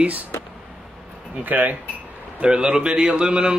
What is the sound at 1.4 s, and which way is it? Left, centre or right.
Speech, right.